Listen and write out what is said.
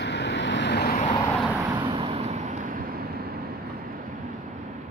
(no speech)